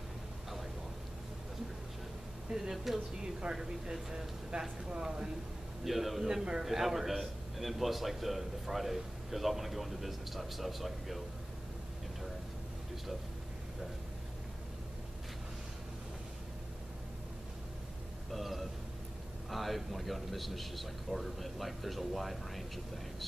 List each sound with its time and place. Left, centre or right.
2.5 s speech: centre
5.9 s a man's voice: centre
6.2 s a man's voice: centre
18.3 s a sound: centre
19.5 s speech: centre